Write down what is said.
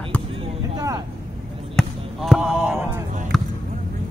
Hit that. Oh.